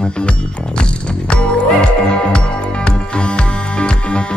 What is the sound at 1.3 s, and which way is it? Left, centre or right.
Music, left.